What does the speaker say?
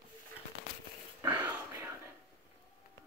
Oh, man.